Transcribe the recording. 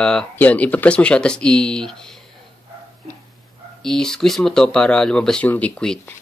Yan, ipapress mo siya, tapos i-squeeze mo to para lumabas yung liquid.